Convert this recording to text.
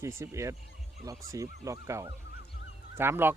ที่ 11 ล็อก 10 ล็อก 9 สามล็อก